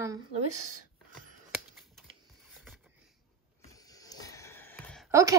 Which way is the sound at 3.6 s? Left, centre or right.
Centre.